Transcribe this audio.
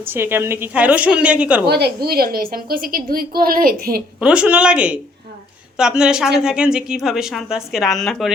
সে কেমনে কি খায়। রসুন দিয়ে কি করবো? ও দেখ দুইটা লইছে, আমি কইছি কি দুই কোয়া লইতে। রসুনও লাগে। তো আপনারা সাথে থাকেন যে কিভাবে শান্তা আজকে রান্না করে।